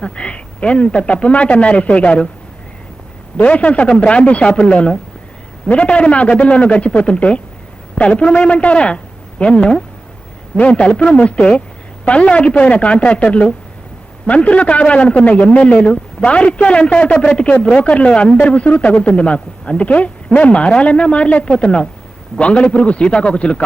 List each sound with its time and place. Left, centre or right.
0.0 s speech: left
3.3 s a man's voice: left